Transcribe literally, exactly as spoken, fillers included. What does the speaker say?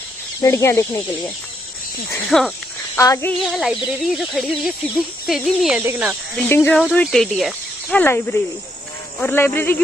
लड़कियां देखने के लिए। हाँ, आगे ये है लाइब्रेरी जो खड़ी हुई है, सीधी टेढ़ी नहीं है, देखना बिल्डिंग जो है वो थोड़ी टेढ़ी है। है लाइब्रेरी, और लाइब्रेरी की।